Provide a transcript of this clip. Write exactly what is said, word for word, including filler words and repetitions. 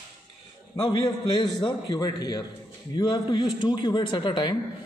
Now we have placed the cuvette here. You have to use two cuvettes at a time.